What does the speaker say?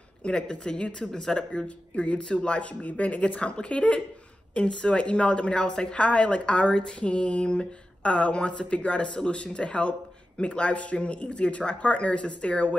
Connect it to YouTube and set up your YouTube live stream event. It gets complicated. And so I emailed them and I was like, hi, like our team wants to figure out a solution to help make live streaming easier to our partners. Is there a